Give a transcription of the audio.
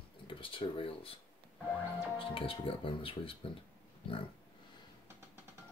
And give us two reels, just in case we get a bonus respin. No.